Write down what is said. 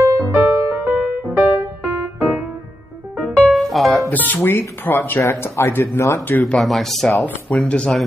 The suite project I did not do by myself. Wind Design.